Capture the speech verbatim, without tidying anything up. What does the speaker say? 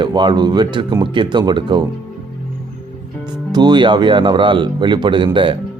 வாழ்வு இவற்றிற்கு முக்கியத்துவம் கொடுக்கவும், தூய ஆவியானவரால் வெளிப்படுகின்ற.